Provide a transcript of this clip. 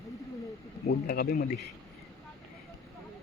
बोलला का बे मध्ये?